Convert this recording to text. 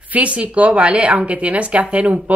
físico, ¿vale? Aunque tienes que hacer un